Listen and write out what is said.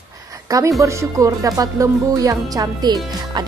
Kami bersyukur dapat lembu yang cantik. Ada.